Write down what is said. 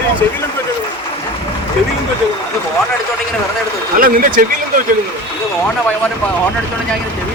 ചെവിയിലെന്തോ വെച്ചേക്കുന്നത്? ചെവിയിലെന്തോ വെച്ചേക്കുന്നത്? അത് ഹോൺ അടിച്ചോണ്ടിങ്ങനെ വെറുതെ എടുത്ത് വെച്ചു. അല്ല, നിന്റെ ചെവിയിലെന്തോ വെച്ചേക്കുന്നത്? ഇത് ഹോൺ അടിച്ചോണ്ട് ഞാൻ ഇങ്ങനെ ചെവി.